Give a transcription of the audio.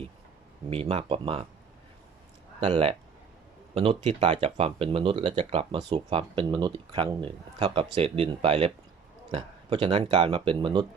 มีมากกว่ามาก นั่นแหละ มนุษย์ที่ตายจากความเป็นมนุษย์และจะกลับมาสู่ความเป็นมนุษย์อีกครั้งหนึ่ง เท่ากับเศษดินปลายเล็บ นะเพราะฉะนั้นการมาเป็นมนุษย์